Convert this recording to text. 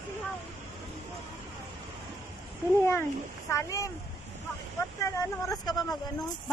Sino yan? Salim, what time, anong oras ka ba mag ano?